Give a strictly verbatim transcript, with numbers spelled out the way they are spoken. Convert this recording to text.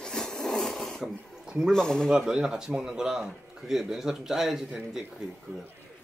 그럼 국물만 먹는 거랑 면이랑 같이 먹는 거랑 그게 면수가 좀 짜야지 되는 게 그게 그거야.